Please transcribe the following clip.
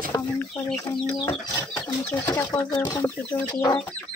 Comment করে জানিও। আমি চেষ্টা করবো এরকম ভিডিও দেওয়ার।